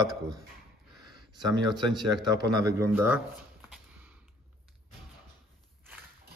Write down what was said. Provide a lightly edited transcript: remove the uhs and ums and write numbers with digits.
Sami ocencie, jak ta opona wygląda.